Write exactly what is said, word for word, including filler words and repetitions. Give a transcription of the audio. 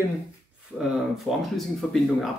Äh, formschlüssigen Verbindungen ab.